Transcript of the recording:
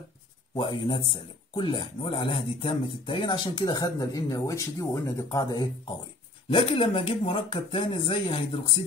وأيونات سالبة، كلها نقول عليها دي تامة التأين. عشان كده خدنا ال NaOH دي وقلنا دي قاعدة إيه؟ قوية. لكن لما أجيب مركب تاني زي هيدروكسيد.